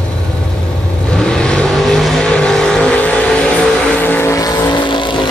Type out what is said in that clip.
(no speech)